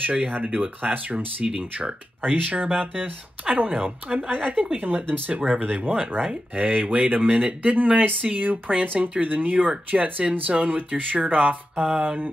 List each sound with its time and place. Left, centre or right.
0.0 s speech: right
5.3 s speech: right